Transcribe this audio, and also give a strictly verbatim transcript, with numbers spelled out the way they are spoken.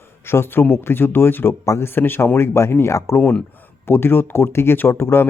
সশস্ত্র মুক্তিযুদ্ধ হয়েছিল। পাকিস্তানি সামরিক বাহিনী আক্রমণ প্রতিরোধ করতে গিয়ে চট্টগ্রামে।